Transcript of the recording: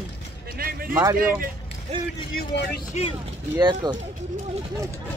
Mario. Y estos.